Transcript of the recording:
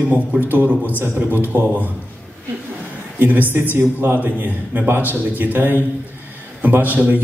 В культуру, бо це прибутково. Інвестиції вкладені. Ми бачили дітей, ми бачили.